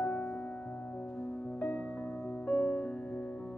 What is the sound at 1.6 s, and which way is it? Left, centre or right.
Music, left.